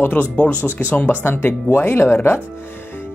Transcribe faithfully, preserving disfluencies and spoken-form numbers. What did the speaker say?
Otros bolsos que son bastante guay, la verdad.